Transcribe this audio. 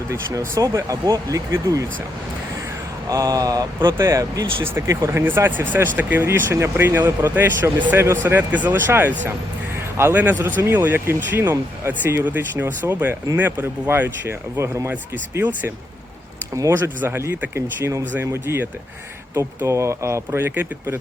Юридичної особи або ліквідуються. Проте більшість таких організацій все ж таки рішення прийняли про те, що місцеві осередки залишаються. Але не зрозуміло, яким чином ці юридичні особи, не перебуваючи в громадській спілці, можуть взагалі таким чином взаємодіяти. Тобто про яке підпорядкування